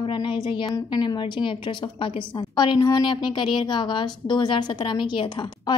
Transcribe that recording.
Rana is a young and emerging actress of Pakistan और इन्होंने अपने करियर का आगाज़ 2017 में किया था। और।